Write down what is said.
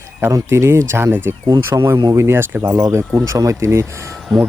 কারণ তিনি জানে যে কোন সময় মুভি নিয়ে আসলে ভালো হবে, কোন সময় তিনি মুভি।